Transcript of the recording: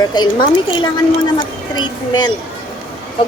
Mami, kailangan mo na mag-treatment.